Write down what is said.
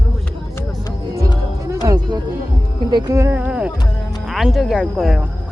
응, 그것도. 근데 그거는 안 저기 할 거예요.